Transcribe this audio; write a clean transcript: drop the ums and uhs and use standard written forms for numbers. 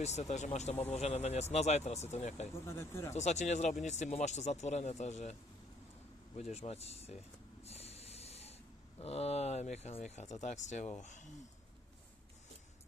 Isté, takže máš tam odložené na dnes. Na zajtra si to nechaj. To sa ti nezrobí nič s tým, bo máš to zatvorené, takže budeš mať si. Aj, Micha, Micha, to tak s tebou.